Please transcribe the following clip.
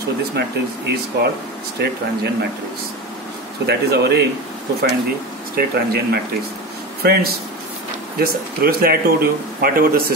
So this matrix is called state transition matrix. So that is our aim, to find the state transition matrix. Friends, just previously I told you whatever the